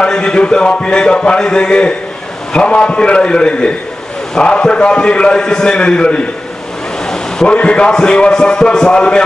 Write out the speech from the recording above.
पानी की जरूरत है वहां पीने का पानी देंगे। हम आपकी लड़ाई लड़ेंगे। आज तक आपकी लड़ाई किसने नहीं लड़ी? कोई विकास नहीं हुआ 70 साल में।